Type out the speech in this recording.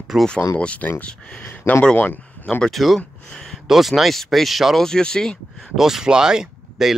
Proof on those things. Number one. Number two, those nice space shuttles you see, those fly, they